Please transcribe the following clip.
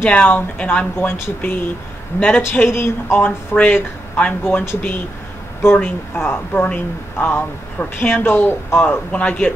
Down and I'm going to be meditating on Frigg. I'm going to be burning her candle when I get